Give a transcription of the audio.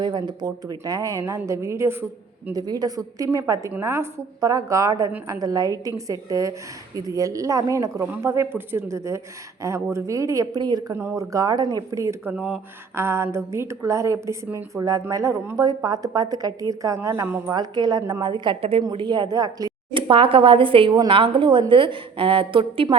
வந்து போட்டு விட்டேன். ஏன்னா இந்த வீடை சுற்றியுமே பார்த்திங்கன்னா சூப்பராக கார்டன், அந்த லைட்டிங் செட்டு, இது எல்லாமே எனக்கு ரொம்பவே பிடிச்சிருந்தது. ஒரு வீடு எப்படி இருக்கணும், ஒரு கார்டன் எப்படி இருக்கணும், அந்த வீட்டுக்குள்ளார எப்படி ஸ்விம்மிங் பூல், அது மாதிரிலாம் ரொம்பவே பார்த்து பார்த்து கட்டியிருக்காங்க. நம்ம வாழ்க்கையில் அந்த மாதிரி கட்டவே முடியாது. அட்லீஸ்ட் பார்க்கவாது செய்வோம். நாங்களும் வந்து தொட்டி.